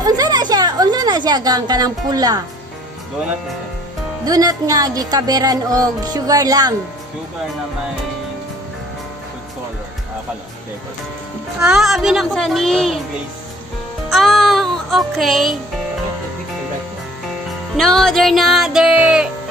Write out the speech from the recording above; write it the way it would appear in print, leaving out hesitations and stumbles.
Unsa na siya gang kanang pula? Donut na siya. Donut nga gikaberan og sugar lang. Sugar na may food color. Ah, color, flavor. Ah, abi na sa ni. Glaze. Ah, okay. No, they're not. They're